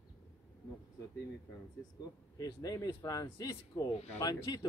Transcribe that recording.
Ñuqa sutiymi Francisco. His name is Francisco Panchito.